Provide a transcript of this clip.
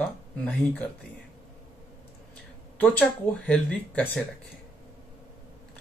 नहीं करती हैं। त्वचा को हेल्दी कैसे रखें?